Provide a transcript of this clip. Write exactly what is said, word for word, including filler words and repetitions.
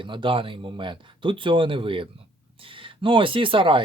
На даний момент тут цього не видно. Ну, ось і сарай.